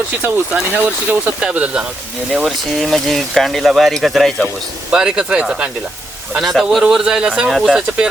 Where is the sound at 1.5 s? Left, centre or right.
Right.